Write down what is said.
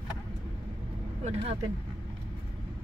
What happened?